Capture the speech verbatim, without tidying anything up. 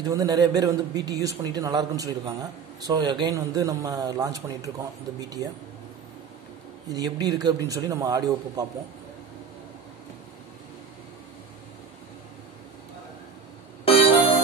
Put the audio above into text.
இது வந்து நிறைய பேர் வந்து பிடி யூஸ் பண்ணிவிட்டு நல்லாயிருக்குன்னு சொல்லியிருக்காங்க. ஸோ அகைன் வந்து நம்ம லான்ச் பண்ணிகிட்ருக்கோம் இந்த பிடியை. இது எப்படி இருக்குது அப்படின்னு சொல்லி நம்ம ஆடியோ இப்போ பார்ப்போம்.